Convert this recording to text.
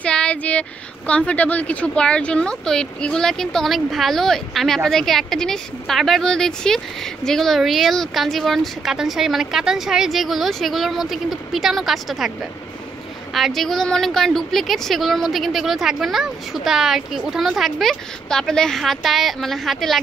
চায় যে কমফোর্টেবল কিছু পরার জন্য, তো এগুলা কিন্তু অনেক ভালো। আমি আপনাদেরকে একটা জিনিস বারবার বলে দিচ্ছি, যেগুলো রিয়েল কাঞ্জিভরম কাতান শাড়ি, মানে কাতান শাড়ি যেগুলো, সেগুলোর মধ্যে কিন্তু পিটানো কাজটা থাকবে। আর যেগুলো মনে করেন ডুপ্লিকেট, সেগুলোর মধ্যে কিন্তু এগুলো থাকবে না, সুতা আর কি উঠানো থাকবে। তো আপনাদের হাতায় মানে হাতে।